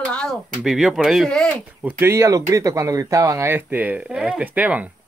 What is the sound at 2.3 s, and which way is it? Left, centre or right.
Speech, right.